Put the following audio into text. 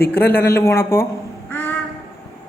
ദിക്റല്ലാനല്ലേ പോണപ്പോ?